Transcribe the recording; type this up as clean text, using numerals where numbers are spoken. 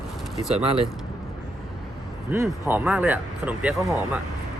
สีสวยมากเลย หอมมากเลยอ่ะ ขนมเปี๊ยะเขาหอมอ่ะ